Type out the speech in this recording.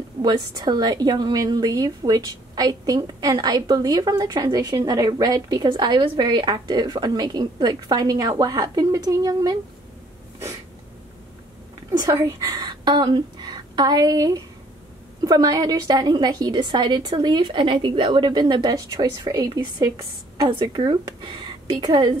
Was to let Youngmin leave, which I think, and I believe from the translation that I read, because I was very active on making, like, finding out what happened between Youngmin. Sorry. From my understanding that he decided to leave, and I think that would have been the best choice for AB6 as a group, because